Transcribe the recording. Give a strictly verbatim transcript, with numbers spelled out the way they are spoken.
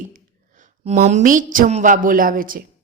Mummy જમવા બોલાવે છે.